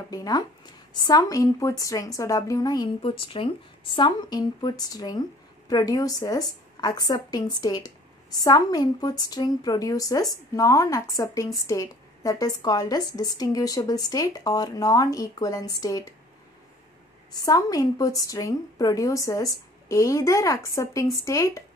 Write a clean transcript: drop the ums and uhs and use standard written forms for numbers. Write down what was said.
அப்படின்னா, some input string, so டபிள்யூனா input string, some input string produces accepting state. Some input string produces non-accepting state, that is called as distinguishable state or non-equivalent state. Some input string produces either accepting state.